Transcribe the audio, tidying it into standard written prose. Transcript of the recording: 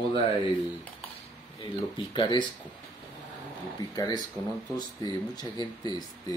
Moda lo picaresco, ¿no? Entonces, mucha gente,